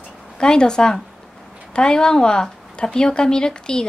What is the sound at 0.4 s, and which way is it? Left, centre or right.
A woman's voice, centre.